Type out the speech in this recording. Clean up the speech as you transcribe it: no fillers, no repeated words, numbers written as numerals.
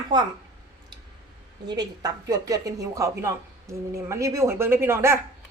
พร้อม นี่ไปตับจวดจวดกันหิวเขาวพี่น้องนี่นี่มารีวิวให้เบิ่งเด้อพี่น้องเด้อ